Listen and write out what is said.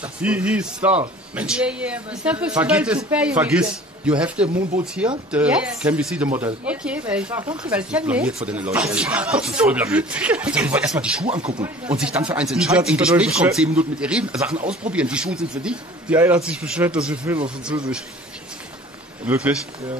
He is star. Mensch. Vergiss es, vergiss. You have the moon boots here? Yes. Can we see the model? Ok, bah, par contre, il va le calmer. Blamiert vor den Leuten. Das ist voll blamiert. Die wollen erstmal die Schuhe angucken und sich dann für eins entscheiden, in Gespräch kommen, 10 Minuten mit ihr reden, Sachen ausprobieren. Die Schuhe sind für dich. Die eine hat sich beschwert, dass wir filmen auf Französisch. Wirklich? Ja.